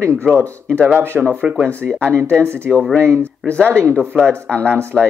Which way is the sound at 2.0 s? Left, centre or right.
Right.